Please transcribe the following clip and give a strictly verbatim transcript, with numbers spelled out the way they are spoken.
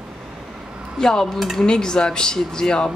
Ya bu, bu ne güzel bir şeydir ya.